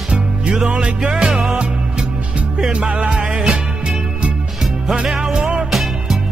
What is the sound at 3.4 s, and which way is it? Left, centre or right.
Music, centre.